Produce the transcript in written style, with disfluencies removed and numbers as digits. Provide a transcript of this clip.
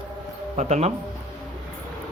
10 എണ്ണം.